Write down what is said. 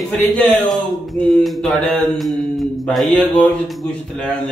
فریج ہے، اوہ تہاڈا بھائی ہے، گوشت گوشت لے آندے۔